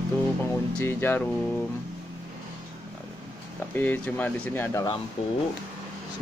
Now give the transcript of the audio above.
Itu pengunci jarum. Tapi cuma di sini ada lampu.